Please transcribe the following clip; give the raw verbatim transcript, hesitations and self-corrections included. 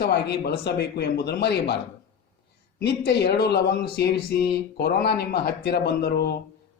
ಬಳಸಬೇಕು ಎಂಬುದನ್ನು ಮರೆಯಬಾರದು. ನಿತ್ಯ ಎರಡು ಲವಂಗ ಸೇವಿಸಿ, ಕೊರೋನಾ ನಿಮ್ಮ ಹತ್ತಿರ ಬಂದರೂ.